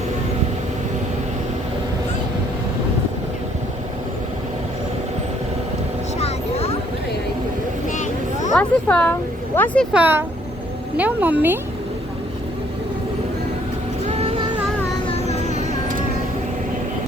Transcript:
ওয়াসিফা, ওয়াসিফা, নেও মাম্মি।